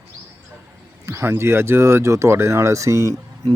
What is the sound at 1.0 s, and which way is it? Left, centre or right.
Speech, right.